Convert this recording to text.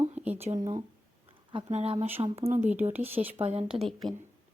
এর জন্য আপনারা আমার সম্পূর্ণ ভিডিওটি শেষ পর্যন্ত দেখবেন।